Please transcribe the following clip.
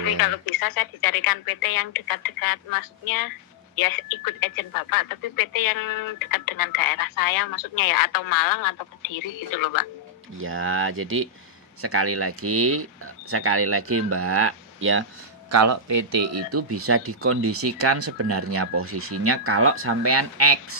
Tapi kalau bisa saya dicarikan PT yang dekat-dekat, maksudnya ya ikut agen Bapak, tapi PT yang dekat dengan daerah saya maksudnya ya, atau Malang atau Kediri gitu loh, Pak. Ya, jadi sekali lagi, Mbak, ya, kalau PT itu bisa dikondisikan sebenarnya posisinya kalau sampean X.